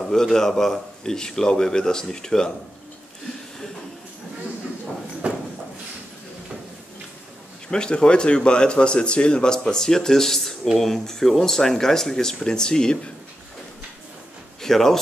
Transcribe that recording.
Würde, aber ich glaube, er wird das nicht hören. Ich möchte heute über etwas erzählen, was passiert ist, um für uns ein geistliches Prinzip.